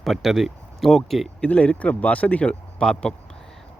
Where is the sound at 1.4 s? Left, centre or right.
Left.